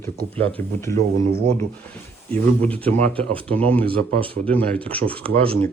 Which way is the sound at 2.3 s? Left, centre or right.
Centre.